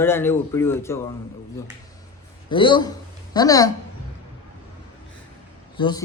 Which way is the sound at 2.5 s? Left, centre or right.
Centre.